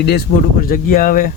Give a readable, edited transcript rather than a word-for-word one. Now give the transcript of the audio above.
Dashboard ઉપર જગ્યા આવે.